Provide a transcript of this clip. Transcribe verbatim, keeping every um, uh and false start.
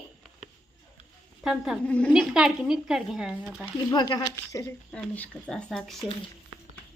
थांब थांब, नीट काढ की, नीट काढ की. हा हो का? बघा अक्षर. अनुष्काचं असं अक्षर आहे.